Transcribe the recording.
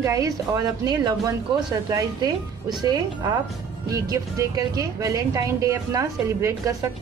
Guys और अपने love one को सरप्राइज दें, उसे आप ये गिफ्ट दे करके वैलेंटाइन डे अपना सेलिब्रेट कर सकते।